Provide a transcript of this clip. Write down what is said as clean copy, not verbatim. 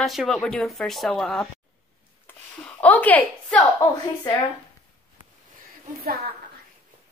Not sure what we're doing first, so okay, so, oh, hey, Sarah.